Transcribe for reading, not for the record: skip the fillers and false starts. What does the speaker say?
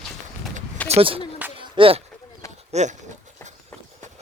예. 예.